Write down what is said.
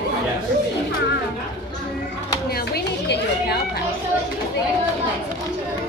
Now we need to get you a power pack.